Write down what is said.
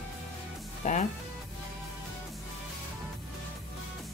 tá?